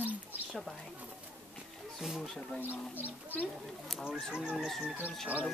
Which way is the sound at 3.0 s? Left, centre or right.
Left.